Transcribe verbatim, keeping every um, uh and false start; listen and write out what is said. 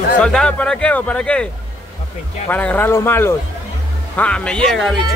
¿Soldado para qué o para qué? Para agarrar los malos. Ah, me llega, bicho.